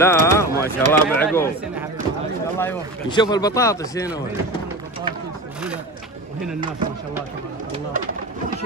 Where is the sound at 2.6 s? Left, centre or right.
Centre.